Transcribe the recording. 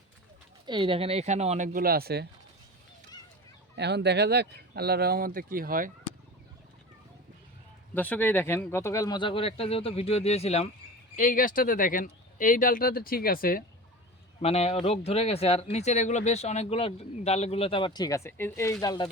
এই দেখেন এখানে অনেকগুলো আছে। এখন দেখা যাক আল্লাহর রহমতে কি হয়। দর্শক এই দেখেন, গতকাল মজা করে একটা যেহেতু ভিডিও দিয়েছিলাম, এই গাছটাতে দেখেন এই ডালটাতে ঠিক আছে, মানে রোগ ধরে গেছে, আর নিচের এগুলো বেশ অনেকগুলো ডালগুলোতে আবার ঠিক আছে। এই ডালটা।